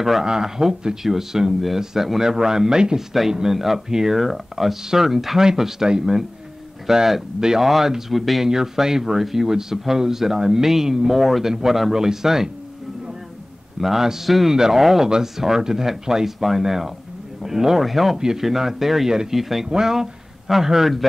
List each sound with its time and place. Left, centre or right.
0.2 s speech: right
3.5 s speech: centre
5.4 s speech: centre
6.9 s speech: centre
7.3 s speech: right
7.6 s speech: centre
8.5 s speech: centre
11.1 s speech: centre
13.7 s a man's voice: centre
14.5 s speech: centre
18.1 s speech: centre